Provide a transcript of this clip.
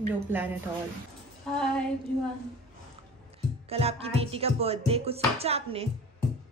No plan at all. Hi everyone. कल आपकी बेटी का बर्थडे, कुछ सोचा आपने?